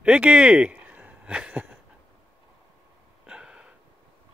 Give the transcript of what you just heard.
Iggy!